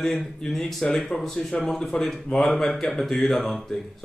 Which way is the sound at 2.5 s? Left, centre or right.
Centre.